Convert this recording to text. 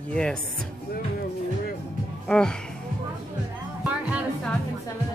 Yes. Oh. Are out of stock in some of the